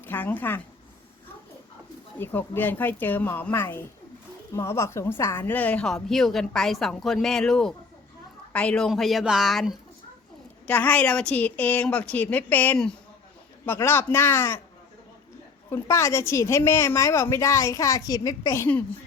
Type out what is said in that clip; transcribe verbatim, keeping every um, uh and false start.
ครั้งค่ะ อีกหกเดือนค่อยเจอหมอใหม่ หมอบอกสงสารเลยหอบหิ้วกันไปสองคนแม่ลูก ไปโรงพยาบาล จะให้เราฉีดเองบอกฉีดไม่เป็น บอกรอบหน้า คุณป้าจะฉีดให้แม่ไหมบอกไม่ได้ค่ะ ฉีดไม่เป็น